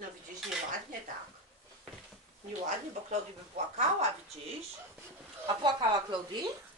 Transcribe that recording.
No widzisz, nieładnie tak. Nieładnie, bo Klaudii by płakała, widzisz? A płakała Klaudii?